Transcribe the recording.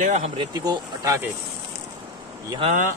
हम रेती को हटा के यहाँ।